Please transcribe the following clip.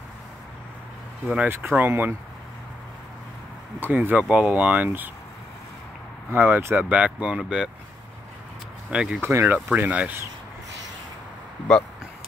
With a nice chrome one. Cleans up all the lines. Highlights that backbone a bit. I can clean it up pretty nice. But